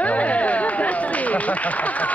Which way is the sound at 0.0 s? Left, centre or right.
Left.